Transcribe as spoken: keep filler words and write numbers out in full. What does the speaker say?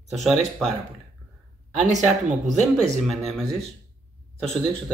Θα σου αρέσει πάρα πολύ. Αν είσαι άτομο που δεν παίζει με Nemesis, θα σου δείξω τα.